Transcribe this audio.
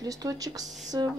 Листочек с